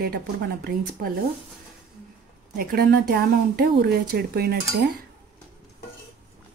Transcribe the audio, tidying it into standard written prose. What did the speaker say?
మన ప్రిన్సిపల్. ఎక్కడన్నా తేమ ఉంటే ఊరగాయ చెడిపోయినట్టే.